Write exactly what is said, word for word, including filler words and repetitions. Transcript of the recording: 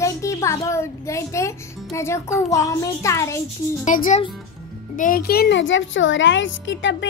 गई थी, बाबा उठ गए थे। नजब को वॉमिट आ रही थी। नजब देखिए, नजब सो रहा है, इसकी तबीयत।